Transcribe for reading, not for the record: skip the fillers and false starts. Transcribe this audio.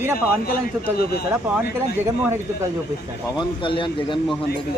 ఈయన పవన్ కళ్యాణ్ చుక్కలు చూపిస్తాడా? పవన్ కళ్యాణ్ జగన్మోహన్ రెడ్డి చుక్కలు చూపిస్తాడా? పవన్ కళ్యాణ్ జగన్మోహన్ రెడ్డి.